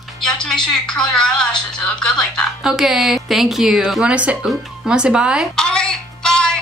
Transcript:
You have to make sure you curl your eyelashes. They look good like that. Okay, thank you. You want to say, oh, you want to say bye? All right, bye.